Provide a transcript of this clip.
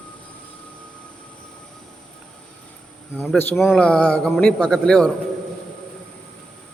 அப்படியே சுமங்கலா கம்பெனி பக்கத்துலேயே வரும்.